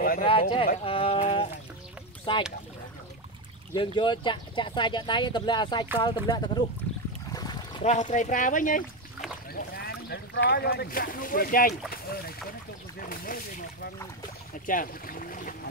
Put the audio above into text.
ប្រាចេះអឺសាច់យើងយកចាក់សាច់ឲ្យដៃទម្លាក់អាសាច់សល់ទម្លាក់ទៅនោះរស់ត្រីប្រាវិញហី ប្រាយកទៅចាក់នោះ វិញចេញ អញ្ចឹង។